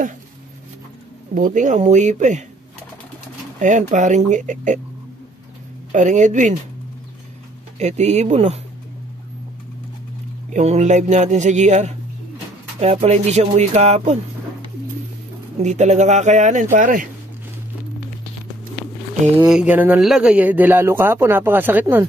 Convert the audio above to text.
Buti nga, umuwi pa eh. Ayan, paring Edwin. Ito yung ibon, no. Yung live natin sa GR. Kaya pala hindi siya umuwi kahapon. Hindi talaga kakayanin, pare. Eh, ganun ang lagay eh. De lalo kahapon, napakasakit nun.